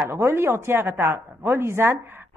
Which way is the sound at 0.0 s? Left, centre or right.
Right.